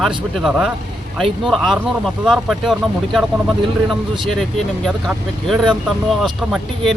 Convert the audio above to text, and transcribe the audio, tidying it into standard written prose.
ಆರಿಸ್ಬಿಟ್ಟಿದ್ದಾರೆ. 500 600 ಮತದಾರ ಪಟ್ಟಿಯವ್ರನ್ನ ಹುಡುಕ್ಯಾಡ್ಕೊಂಡು ಬಂದು, ಇಲ್ರಿ ನಮ್ಮದು ಸೇರೈತಿ, ನಿಮ್ಗೆ ಅದಕ್ಕೆ ಹಾಕ್ಬೇಕು ಹೇಳ್ರಿ ಅಂತ ಅನ್ನೋ ಅಷ್ಟರ ಮಟ್ಟಿಗೆ.